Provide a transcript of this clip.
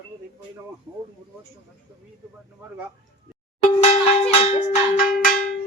দেব্যৈ নমঃ। ওম ভূর্ভুবস্ব। আছে।